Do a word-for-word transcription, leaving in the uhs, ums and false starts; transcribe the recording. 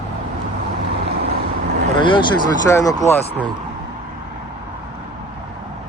Райончик, звичайно, класний.